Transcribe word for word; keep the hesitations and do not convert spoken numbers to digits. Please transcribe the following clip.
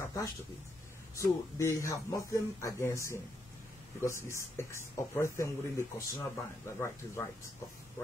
Attached to it. So they have nothing against him because he's ex- operating within the constitutional bind that right is right of.